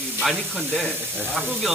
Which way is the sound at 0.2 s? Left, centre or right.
Centre.